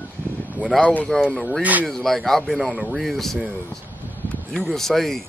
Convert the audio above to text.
When I was on the Ridge, like I've been on the Ridge since, you can say